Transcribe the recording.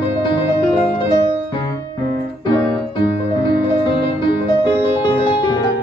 (no speech)